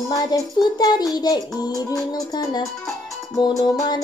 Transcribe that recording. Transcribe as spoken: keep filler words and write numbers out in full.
まで二人でいるのかな。モノマネ。